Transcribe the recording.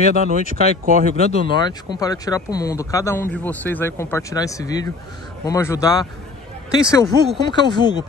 Da noite, Caicó, Rio Grande do Norte, compartilhar pro mundo. Cada um de vocês aí compartilhar esse vídeo. Vamos ajudar. Tem seu vulgo? Como que é o vulgo?